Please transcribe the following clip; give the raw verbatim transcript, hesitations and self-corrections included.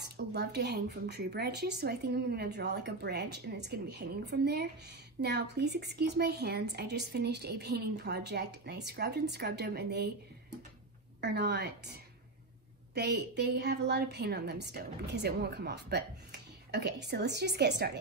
Love to hang from tree branches, so I think I'm gonna draw like a branch and it's gonna be hanging from there. Now, please excuse my hands. I just finished a painting project and I scrubbed and scrubbed them and they are not, they, they have a lot of paint on them still because it won't come off. But okay, so let's just get started.